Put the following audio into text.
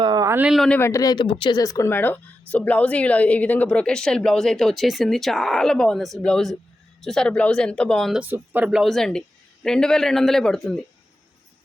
ఆన్లైన్లోనే వెంటనే అయితే బుక్ చేసేసుకోండి madam. So blouse ఈ విధంగా brocade style blouse అయితే వచ్చేసింది. చాలా బాగుంది అసలు బ్లౌజ్. చూసారు బ్లౌజ్ ఎంత బాగుందో, సూపర్ బ్లౌజ్ అండి. 2200 పడుతుంది.